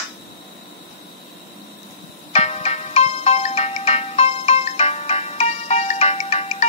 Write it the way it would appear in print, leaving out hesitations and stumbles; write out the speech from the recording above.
(no speech)